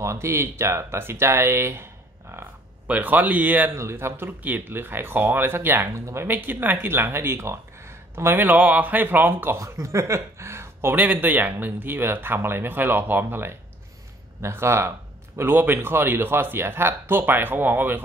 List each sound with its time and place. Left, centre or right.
0.0 s speech: right
3.7 s speech: right
5.9 s speech: right
6.2 s speech: right
9.6 s speech: right
11.0 s speech: right